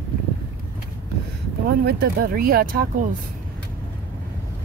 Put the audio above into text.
The one with the birria tacos.